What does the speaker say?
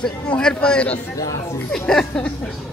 Mujer poderosa.